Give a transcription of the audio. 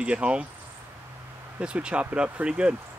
You get home, this would chop it up pretty good.